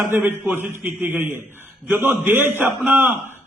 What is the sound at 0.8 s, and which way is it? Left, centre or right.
Speech, right.